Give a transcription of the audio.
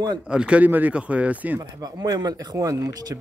الكلمة لك أخويا ياسين. مرحبا. المهم الاخوان المتتبعين.